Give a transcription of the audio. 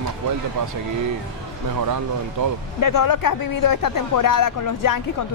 Más fuerte para seguir mejorando en todo. De todo lo que has vivido esta temporada con los Yankees, con tu